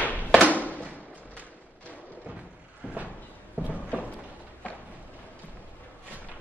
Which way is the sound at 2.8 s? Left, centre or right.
Right.